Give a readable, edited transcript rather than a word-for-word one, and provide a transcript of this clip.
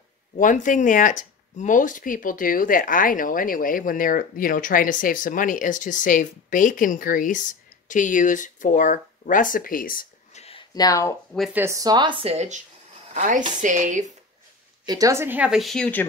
One thing that most people do, that I know anyway, when they're, you know, trying to save some money, is to save bacon grease to use for recipes. Now, with this sausage, I save, it doesn't have a huge